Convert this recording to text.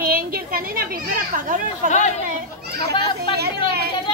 Angel kanina, bibira, pag ano, pag ano eh. Kasi ano eh.